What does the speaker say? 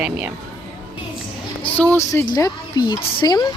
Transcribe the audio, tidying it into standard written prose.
Соуси для піци.